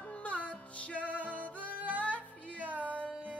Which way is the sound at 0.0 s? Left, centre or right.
Left.